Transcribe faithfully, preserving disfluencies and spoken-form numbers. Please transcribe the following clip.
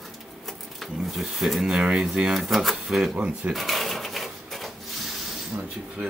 It'll just fit in there easier. It does fit once it once you clear.